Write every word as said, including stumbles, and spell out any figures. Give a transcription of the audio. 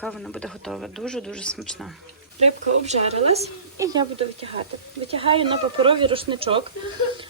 Вона буде готова. Дуже-дуже смачна. Рибка обжарилась, і я буду витягати. Витягаю на паперовий рушничок.